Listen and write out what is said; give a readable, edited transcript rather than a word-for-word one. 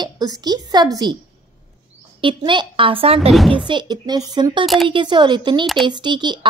उसकी सब्जी। इतने आसान तरीके से, इतने सिंपल तरीके से और इतनी टेस्टी कि।